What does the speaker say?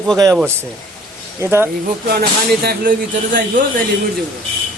পোকায়া পড়ছে এটা। এই পোকা অনেক পানি থাকলে ভিতরে যাইবো, যাইলে মরে যাবো।